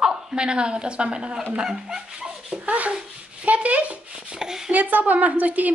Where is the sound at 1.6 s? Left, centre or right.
Centre.